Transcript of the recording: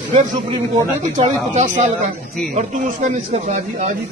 फिर supreme court है तो 40-50 साल का, और तुम उसका निष्कर्ष आज ही।